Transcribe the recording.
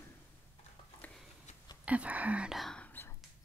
Ever heard of